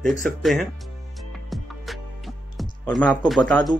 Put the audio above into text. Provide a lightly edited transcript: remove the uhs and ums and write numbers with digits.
देख सकते हैं। और मैं आपको बता दूं